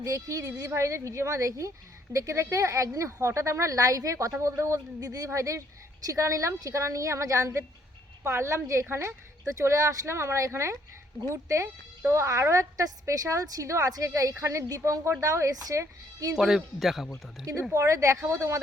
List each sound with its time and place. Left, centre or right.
0.0 s speech: right
0.7 s speech: right
4.3 s a woman's voice: right
9.5 s speech: right
16.4 s speech: centre
17.4 s speech: right